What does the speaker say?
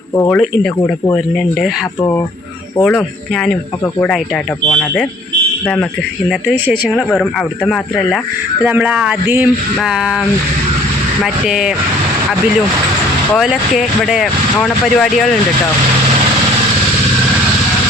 ഓള് എന്റെ കൂടെ പോരുന്നുണ്ട്. അപ്പോൾ ഓളും ഞാനും ഒക്കെ കൂടെ ആയിട്ടാട്ടോ പോണത്. അപ്പം നമുക്ക് ഇന്നത്തെ വിശേഷങ്ങൾ വെറും അവിടുത്തെ മാത്രമല്ല, ഇപ്പം നമ്മൾ ആദ്യം മറ്റേ അബിലും ഓലൊക്കെ ഇവിടെ ഓണപ്പരിപാടികളുണ്ട് കേട്ടോ.